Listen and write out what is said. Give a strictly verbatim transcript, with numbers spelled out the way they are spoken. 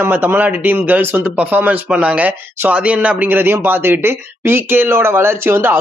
நம்ம Tamil Nadu team girls வந்து performance பண்ணாங்க. ஸோ அது என்ன அப்படிங்கிறதையும் பார்த்துக்கிட்டு பிகேலோட வளர்ச்சி வந்து.